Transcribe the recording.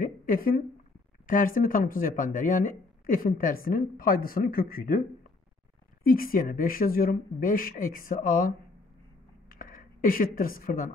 F'in tersini tanımsız yapan değer. Yani f'in tersinin paydasının köküydü. X yerine 5 yazıyorum. 5 eksi a eşittir sıfırdan.